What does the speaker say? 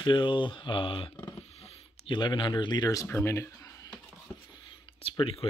Fill 1100 liters per minute. It's pretty quick.